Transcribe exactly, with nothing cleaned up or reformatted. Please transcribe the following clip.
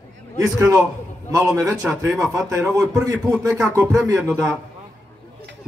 Iskreno, malo me veća trema fata, jer ovo je prvi put nekako premijerno da.